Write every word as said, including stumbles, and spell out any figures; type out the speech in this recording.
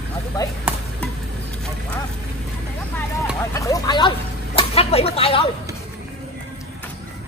Rồi chuẩn bị. Hay quá. Rồi, khách bị mất bài rồi. Khách bị mất bài rồi.